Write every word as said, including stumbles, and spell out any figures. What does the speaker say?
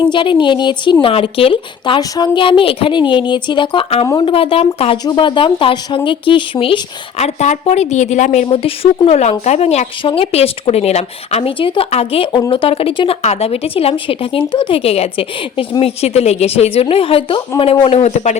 জারে নিয়ে নিয়েছি নারকেল, তার সঙ্গে আমি এখানে নিয়ে নিয়েছি দেখো আমন্ড বাদাম, কাজু বাদাম, তার সঙ্গে কিশমিশ, আর তারপরে দিয়ে দিলাম এর মধ্যে শুকনো লঙ্কা এবং একসঙ্গে পেস্ট করে নিলাম। আমি যেহেতু আগে অন্য তরকারির জন্য আদা বেটেছিলাম, সেটা কিন্তু থেকে গেছে মিক্সিতে লেগে, সেই জন্যই হয়তো মানে মনে হতে পারে।